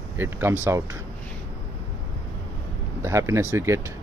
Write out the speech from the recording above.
It comes out. The happiness you get.